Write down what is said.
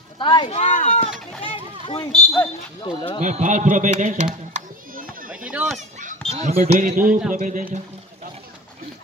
May foul, Providencia. Number 22, Providencia.